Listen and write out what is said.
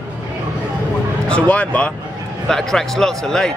It's a wine bar that attracts lots of ladies.